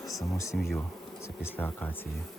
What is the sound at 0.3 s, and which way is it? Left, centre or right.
Speech, centre.